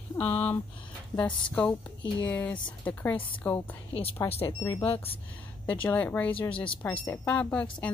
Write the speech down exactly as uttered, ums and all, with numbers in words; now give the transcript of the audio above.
Um, the scope is, the Crest scope is priced at three bucks. The Gillette razors is priced at five bucks, and